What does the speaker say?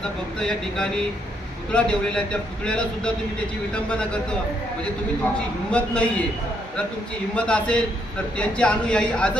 फक्त या ठिकाणी पुतळा ठेवलेला आहे, त्या पुतळ्याला सुद्धा तुम्ही त्याची विटंबना करतो, म्हणजे तुम्ही तुमची हिंमत नाही आहे. जर तुमची हिंमत असेल तर त्यांचे अनुयायी आज.